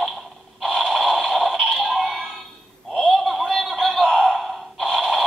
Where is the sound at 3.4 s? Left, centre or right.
Centre.